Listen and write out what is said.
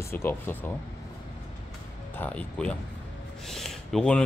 수가 없어서 다 있고요. 요거는.